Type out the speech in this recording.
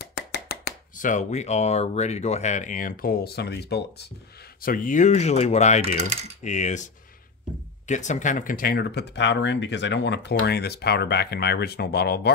So we are ready to go ahead and pull some of these bullets. So usually what I do is get some kind of container to put the powder in, because I don't want to pour any of this powder back in my original bottle of